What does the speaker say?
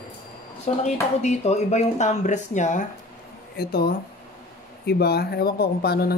So nakita ko dito, iba yung thumb rest niya. Ito, iba. Ewan ko kung paano.